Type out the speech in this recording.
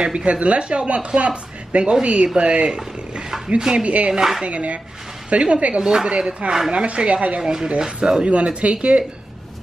Because unless y'all want clumps, then go ahead, but you can't be adding everything in there. So you're gonna take a little bit at a time, and I'm gonna show y'all how y'all gonna do this. So you're gonna take it.